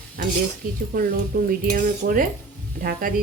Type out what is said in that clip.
আমি বেশ কিছুক্ষণ লো টু মিডিয়ামে করে ঢাকা দিয়ে।